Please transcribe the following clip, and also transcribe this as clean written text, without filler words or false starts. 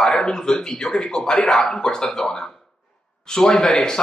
Al minuto del video che vi comparirà in questa zona. So I'm very excited.